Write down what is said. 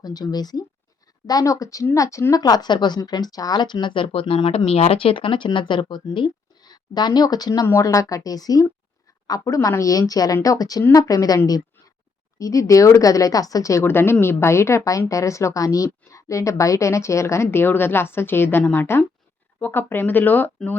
కొంచెం వేసి దాన్ని ఒక చిన్న చిన్న క్లాత్ సరిపోతుంది ఫ్రెండ్స్, చాలా చిన్నది సరిపోతుంది అనమాట. మీ అరచేతి కన్నా చిన్నది సరిపోతుంది. దాన్ని ఒక చిన్న మూటలా కట్టేసి అప్పుడు మనం ఏం చేయాలంటే ఒక చిన్న ప్రమిదండి. ఇది దేవుడి గదిలో అయితే అస్సలు చేయకూడదండి. మీ బయట పైన టెర్రస్లో కానీ లేదంటే బయట అయినా చేయాలి, కానీ దేవుడి గదిలో అస్సలు చేయొద్దన్నమాట. ఒక ప్రమిదలో నూనె.